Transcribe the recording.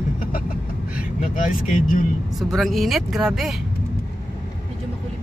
Naka-schedule. Sobrang init, grabe. Medyo makulim.